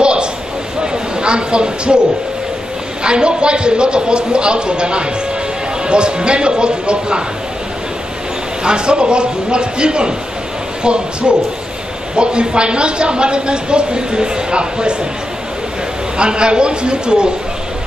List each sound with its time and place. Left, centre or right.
0.0 s a sound: right
1.2 s speech: right
3.0 s speech: right
8.6 s speech: right
16.2 s speech: right